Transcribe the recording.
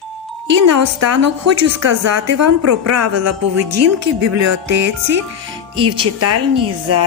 І наостанок хочу сказати вам про правила поведінки в бібліотеці і в читальній залі.